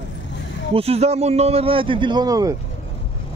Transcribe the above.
Bu sizdan bu nomerni ayting, telefon nomer.